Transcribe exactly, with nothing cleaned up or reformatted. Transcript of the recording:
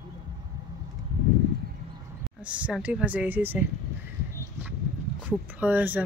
ꯑꯁ, ꯌꯥꯝ ꯊꯤ ꯐꯖꯩ ꯁꯤꯁꯦ, ꯈꯨꯐꯖ.